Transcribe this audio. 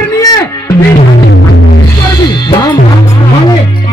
নিয়ে করবি। বলে।